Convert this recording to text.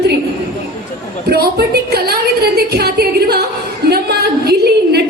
Property ಕಲಾವಿದರಂತೆ ಖ್ಯಾತಿಯಾಗಿರುವ ನಮ್ಮ ಗಿಲ್ಲಿ ನಟ.